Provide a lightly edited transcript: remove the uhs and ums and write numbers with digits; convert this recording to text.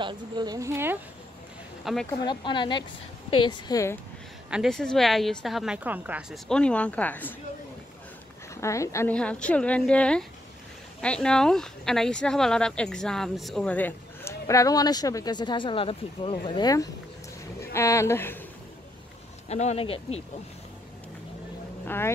Building here, and we're coming up on our next space here, and this is where I used to have my cram classes, only one class. All right, and they have children there right now, and I used to have a lot of exams over there, but I don't want to show because it has a lot of people over there, and I don't want to get people. All right.